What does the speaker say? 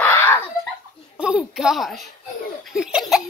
Oh gosh.